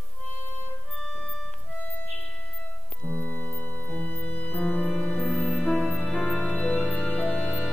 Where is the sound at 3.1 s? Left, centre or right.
Left.